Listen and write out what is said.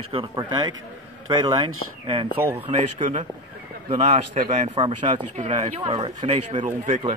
Geneeskundige praktijk, tweede lijns en vogelgeneeskunde. Daarnaast hebben wij een farmaceutisch bedrijf waar we geneesmiddelen ontwikkelen.